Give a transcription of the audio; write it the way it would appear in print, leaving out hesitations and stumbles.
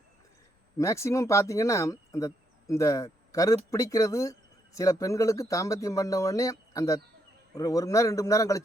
Maximum பார்த்தீங்கன்னா இந்த கரு பிடிக்கிறது சில பெண்களுக்கு தாம்பத்தியம் பண்ண உடனே அந்த ஒரு மணி நேரம் 2 மணி நேரம் கழிச்சு.